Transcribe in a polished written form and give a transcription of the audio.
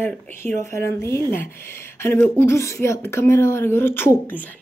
Hero falan değil de hani böyle ucuz fiyatlı kameralara göre çok güzel.